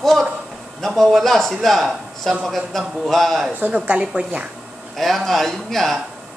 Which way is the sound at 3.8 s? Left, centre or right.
Right.